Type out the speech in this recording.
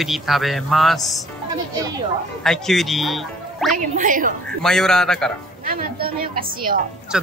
ウリ食べます。食べていいよ。はい、キュウリ。投げマヨ。マヨラーだから。生とメオか塩。ちょっ